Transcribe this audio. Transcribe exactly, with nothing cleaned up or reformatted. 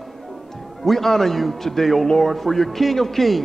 We honor you today, O Lord, for your King of Kings.